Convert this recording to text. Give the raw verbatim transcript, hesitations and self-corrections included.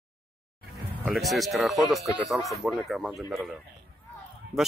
Алексей Скороходов, капитан футбольной команды «Мерлен».